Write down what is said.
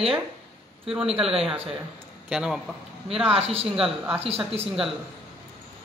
ये फिर वो निकल गए यहाँ से। क्या नाम आपका? मेरा आशीष सिंगल, आशीष सती सिंगल।